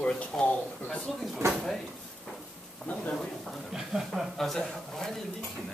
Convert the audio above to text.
For a tall person. I thought these were fake. No, they're real. I was like, why are they leaking?